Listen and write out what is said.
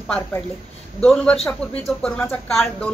पार पडले. 2 वर्षापूर्वी जो कोरोनाचा काळ 2